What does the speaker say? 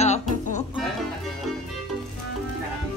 Mo.